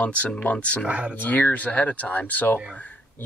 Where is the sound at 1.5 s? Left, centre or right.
Left.